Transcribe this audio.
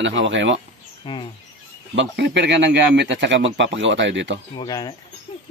Ano hawak mo? Mag-prepare ka ng gamit at saka magpapagawa tayo dito. Magana.